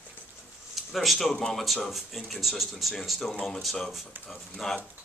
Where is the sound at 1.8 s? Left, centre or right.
Centre.